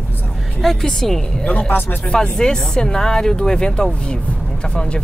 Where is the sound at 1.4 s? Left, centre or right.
Left.